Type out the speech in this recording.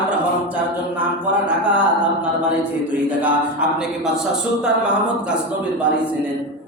আমরা হলাম চারজন নাম করা ডাকাত, আপনার বাড়ি যেহেতু এই জায়গা, আপনি কি বাদশাহ সুলতান মাহমুদ গজনবীর বাড়ি চেনেন?